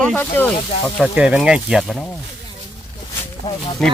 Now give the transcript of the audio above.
เขาเจย เขาเจยเป็นไงเกียดบ่เนาะ